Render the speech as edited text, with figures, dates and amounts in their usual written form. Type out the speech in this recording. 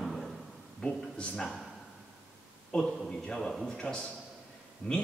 Bóg z nami. Odpowiedziała wówczas: nie.